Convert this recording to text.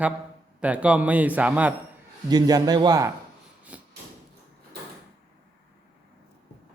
ครับ แต่ก็ไม่สามารถยืนยันได้ว่า